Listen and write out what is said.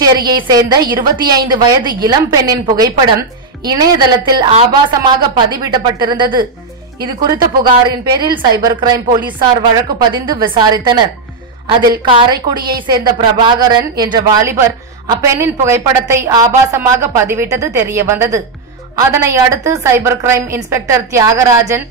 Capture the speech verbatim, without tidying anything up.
புதுச்சேரியை சேர்ந்த இருபத்தி ஐந்து வயது இளம் பெண்ணின் புகைப்படம் இணையதளத்தில் ஆபாசமாக பதிவிடப்பட்டிருந்தது. இது குறித்த புகாரின் பேரில் சைபர் கிரைம் போலீசார் வழக்கு பதிந்து விசாரித்தனர். அதில் காரைக்குடியை சேர்ந்த பிரபாகரன் என்ற வாலிபர் அப்பெண்ணின் புகைப்படத்தை ஆபாசமாக பதிவிட்டது தெரிய வந்தது. அதனை அடுத்து cyber crime inspector Thiagarajan.